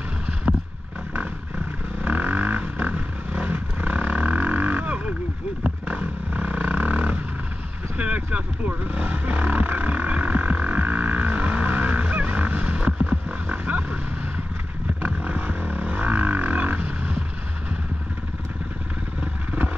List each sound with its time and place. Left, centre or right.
2.0 s a sound: right
3.4 s wild animals: right
5.6 s vehicle: right
13.1 s roaring cats: right
15.2 s vehicle: right